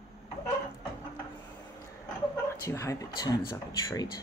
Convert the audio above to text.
I do hope it turns up a treat.